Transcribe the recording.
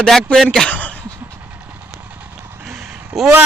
দেখবেন কেমন। ও।